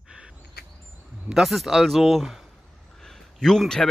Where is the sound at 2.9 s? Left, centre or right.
Centre.